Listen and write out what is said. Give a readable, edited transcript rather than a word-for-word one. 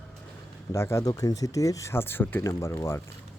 ঢাকা দক্ষিণ সিটির 67 নম্বর ওয়ার্ড।